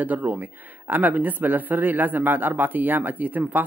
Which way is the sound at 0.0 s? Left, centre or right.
Right.